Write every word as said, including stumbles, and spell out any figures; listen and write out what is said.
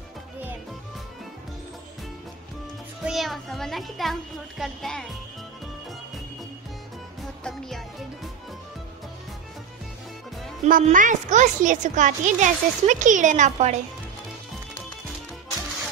Game. इसको ये मौसम ना कि डाउनलोड करते हैं, बहुत तगड़ी आ रही है धूप। मम्मा इसको इसलिए सुखाती है जैसे इसमें कीड़े ना पड़े।